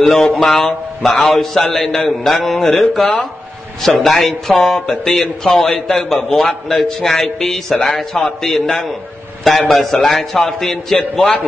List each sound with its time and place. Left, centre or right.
0.0 s a man's voice: centre
3.8 s a man's voice: centre